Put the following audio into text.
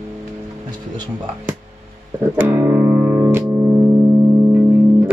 Let's put this one back.